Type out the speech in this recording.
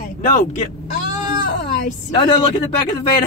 No, get. Oh, I see. No, no, look at the back of the van.